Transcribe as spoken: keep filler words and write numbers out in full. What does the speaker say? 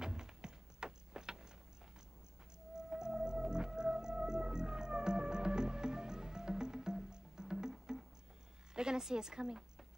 They're gonna see us coming.